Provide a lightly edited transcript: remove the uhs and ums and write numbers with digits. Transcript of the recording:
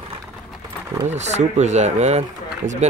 Where's the supers at, man? It's been